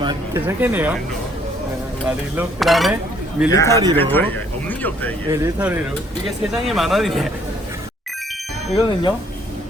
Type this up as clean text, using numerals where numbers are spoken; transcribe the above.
괜찮겠네요. 네, 마릴로. 그 다음에 밀리터리로. 없는 게 없다 이게. 밀리터리로. 이게 세 장에 10,000원이네. 이거는요?